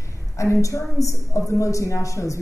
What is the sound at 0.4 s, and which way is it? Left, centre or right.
A man's voice, left.